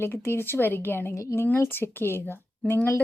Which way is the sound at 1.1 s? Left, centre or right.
Left.